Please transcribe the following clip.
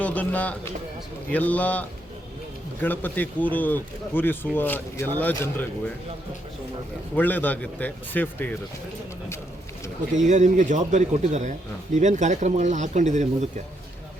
ಅದನ್ನು ಎಲ್ಲ ಗಣಪತಿ ಕೂರಿಸುವ ಎಲ್ಲ ಜನರಿಗೂ ಒಳ್ಳೆಯದಾಗುತ್ತೆ, ಸೇಫ್ಟಿ ಇರುತ್ತೆ ಅಂತ. ಓಕೆ, ಈಗ ನಿಮಗೆ ಜವಾಬ್ದಾರಿ ಕೊಟ್ಟಿದ್ದಾರೆ. ನೀವೇನು ಕಾರ್ಯಕ್ರಮಗಳನ್ನ ಹಾಕೊಂಡಿದ್ದೀರಿ ಮುಂದಕ್ಕೆ?